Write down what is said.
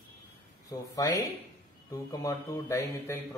So 5 2,2 dimethyl.